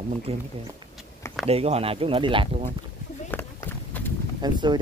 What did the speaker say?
Bên kia nữa kìa. Đi có hồi nào chút nữa đi lạc luôn. Hên xui.